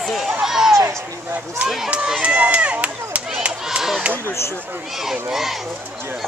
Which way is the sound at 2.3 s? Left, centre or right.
Right.